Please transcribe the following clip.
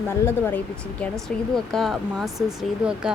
നല്ലത് പറയിപ്പിച്ചിരിക്കുകയാണ്. ശ്രീതു അക്ക മാസ്, ശ്രീതു അക്ക.